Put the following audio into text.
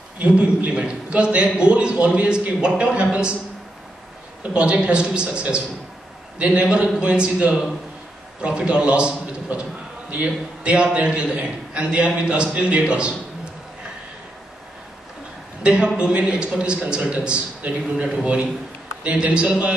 You to implement, because their goal is always, okay, whatever happens, the project has to be successful. They never go and see the profit or loss with the project. They are there till the end, and they are with us till date also. They have domain expertise consultants that you don't have to worry. They themselves are